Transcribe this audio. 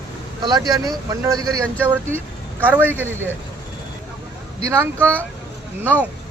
तलाठी आणि मंडळ अधिकारी यांच्यावरती कारवाई केलेली आहे. दिनांक 9.